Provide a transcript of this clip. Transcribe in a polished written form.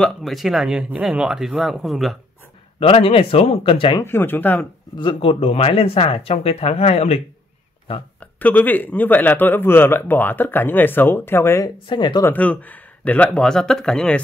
Vậy chi là những ngày Ngọ thì chúng ta cũng không dùng được. Đó là những ngày xấu mà cần tránh khi mà chúng ta dựng cột đổ mái lên xà trong cái tháng 2 âm lịch. Đó. Thưa quý vị, như vậy là tôi đã vừa loại bỏ tất cả những ngày xấu theo cái sách Ngày Tốt Toàn Thư để loại bỏ ra tất cả những ngày.